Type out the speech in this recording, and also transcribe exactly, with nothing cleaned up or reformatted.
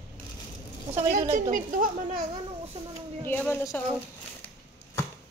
Unsa man ito na to? Luncheon meat duha man na, ngano usa na lang diha. Di man usa oh.